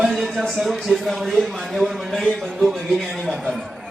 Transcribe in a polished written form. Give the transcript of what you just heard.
समाजाच्या सर्व क्षेत्रामधील मान्यवर मंडळी, बंधू भगिनी आणि मातांना.